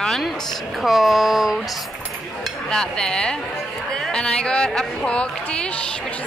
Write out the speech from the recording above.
Called that there. And I got a pork dish, which is